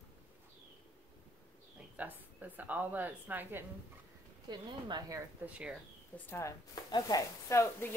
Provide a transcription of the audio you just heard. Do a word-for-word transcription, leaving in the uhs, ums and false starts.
Like that's, that's all that's not getting, getting in my hair this year, this time. Okay, so the